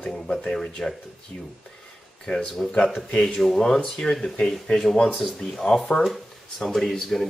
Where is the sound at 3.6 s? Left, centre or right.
Centre.